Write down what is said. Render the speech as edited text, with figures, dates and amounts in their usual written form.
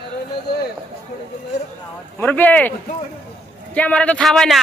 মুরব্বী, ক্যামেরা তো থাবাই না।